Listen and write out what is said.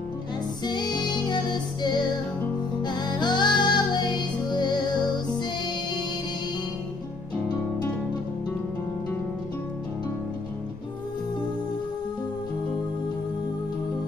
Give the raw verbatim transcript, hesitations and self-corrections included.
I sing of her still, I always will, Sadie.